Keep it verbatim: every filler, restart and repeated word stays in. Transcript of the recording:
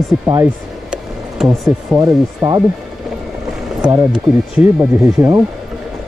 Principais vão ser fora do estado, fora de Curitiba, de região.